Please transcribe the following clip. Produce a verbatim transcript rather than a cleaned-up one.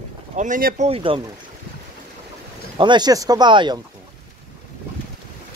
One nie pójdą już. One się schowają tu.